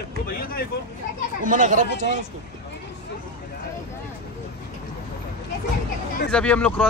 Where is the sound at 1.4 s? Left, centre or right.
Right.